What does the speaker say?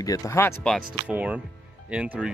Get the hot spots to form in through.